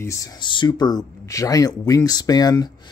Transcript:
These super giant wingspan.